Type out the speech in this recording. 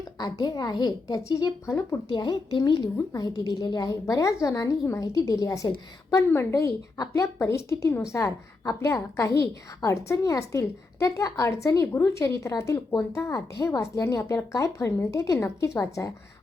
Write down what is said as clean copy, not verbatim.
अध्याय आहे त्याची जे फलपूर्ती आहे ते मी लिहून माहिती दिलेली आहे. बऱ्याच जणांनी ही माहिती दिली असेल, पण मंडळी आपल्या परिस्थितीनुसार आपल्या काही अडचणी असतील तर त्या अडचणी गुरुचरित्रातील कोणता अध्याय वाचल्याने आपल्याला काय फळ मिळते ते नक्कीच वाचा.